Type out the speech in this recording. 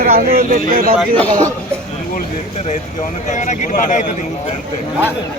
కొనుగోలు చేస్తే రైతుకి ఏమైనా ఖర్చు అంతే.